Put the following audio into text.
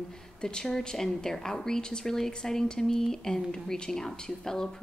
The church and their outreach is really exciting to me, and reaching out to fellow